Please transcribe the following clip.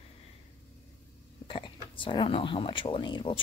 Okay, so I don't know how much we'll need. We'll